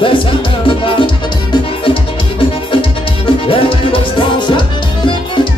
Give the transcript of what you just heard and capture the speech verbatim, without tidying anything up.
Essa Amanda, ela é gostosa.